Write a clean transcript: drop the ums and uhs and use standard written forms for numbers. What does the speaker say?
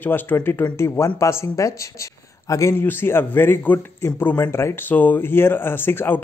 Was 2021 passing batch. Again, you see a very good improvement, right? So here 6 out